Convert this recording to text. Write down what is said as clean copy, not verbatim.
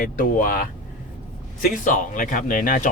ตัว Sync 2นะครับในหน้าจอ